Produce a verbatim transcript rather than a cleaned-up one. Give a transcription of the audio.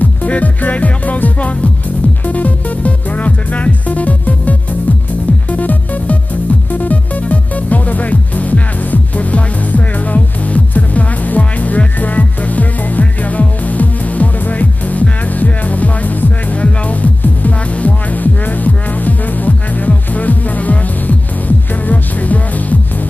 Here to create the utmost fun. Going out to Nats. Motivate Nats would like to say hello to the black, white, red, brown, the purple and yellow. Motivate Nats, yeah, would like to say hello. Black, white, red, brown, purple and yellow. First we're gonna rush, gonna rush you, rush.